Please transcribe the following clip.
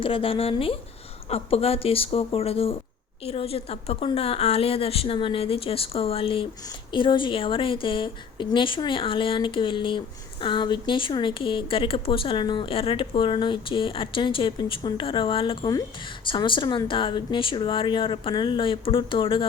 దగ్గర ధనాన్ని అప్పుగా తీసుకోకూడదు. ఈరోజు తప్పకుండా ఆలయ దర్శనం అనేది చేసుకోవాలి. ఈరోజు ఎవరైతే విఘ్నేశ్వరుని ఆలయానికి వెళ్ళి ఆ విఘ్నేశ్వరునికి గరిక పూసలను, ఎర్రటి పూలను ఇచ్చి అర్చన చేయించుకుంటారో వాళ్లకు సంవత్సరం అంతా విఘ్నేశ్వరుడు వారి వారి పనుల్లో ఎప్పుడూ తోడుగా.